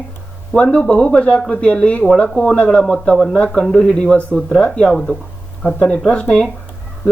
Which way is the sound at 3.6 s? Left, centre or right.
Centre.